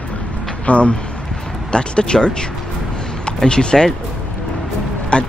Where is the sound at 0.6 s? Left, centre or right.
Left.